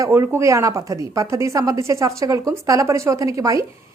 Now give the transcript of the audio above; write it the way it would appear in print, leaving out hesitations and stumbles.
ഒഴുക്കുകയാണ് പദ്ധതി. പദ്ധതി സംബന്ധിച്ച ചർച്ചകൾക്കും സ്ഥലപരിശോധനയ്ക്കുമായി.